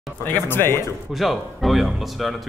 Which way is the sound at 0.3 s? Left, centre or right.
Left.